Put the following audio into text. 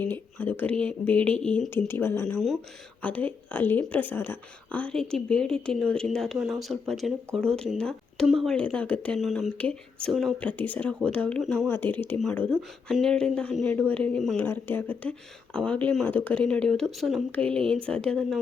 ಮಾಧುಕರಿ ಬೇಡಿ ಏನು ತಿಂತೀವಲ್ಲ ನಾವು, ಅದೇ ಅಲ್ಲಿ ಪ್ರಸಾದ. ಆ ರೀತಿ ಬೇಡಿ ತಿನ್ನೋದ್ರಿಂದ ಅಥವಾ ನಾವು ಸ್ವಲ್ಪ ಜನಕ್ಕೆ ಕೊಡೋದ್ರಿಂದ ತುಂಬ ಒಳ್ಳೆಯದಾಗುತ್ತೆ ಅನ್ನೋ ನಂಬಿಕೆ. ಸೊ ನಾವು ಪ್ರತಿ ಸಲ ಹೋದಾಗಲೂ ನಾವು ಅದೇ ರೀತಿ ಮಾಡೋದು. 12ರಿಂದ 12:30ಗೆ ಮಂಗಳಾರತಿ ಆಗುತ್ತೆ, ಆವಾಗಲೇ ಮಾಧುಕರಿ ನಡೆಯೋದು. ಸೊ ನಮ್ಮ ಕೈಲಿ ಏನು ಸಾಧ್ಯ ಅದನ್ನು ನಾವು.